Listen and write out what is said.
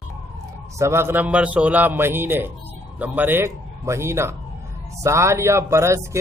सबक नंबर 16 महीने। नंबर 1 महीना। साल या बरस के।